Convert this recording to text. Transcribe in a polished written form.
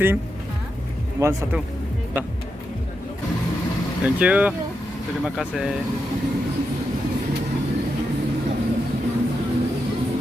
Cream. One satu. Thank you. Terima kasih.